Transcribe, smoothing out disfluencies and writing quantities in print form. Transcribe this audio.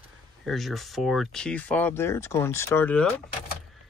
Here's your Ford key fob there. Let's go and start it up.